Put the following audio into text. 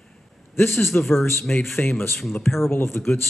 This is the verse made famous from the parable of the Good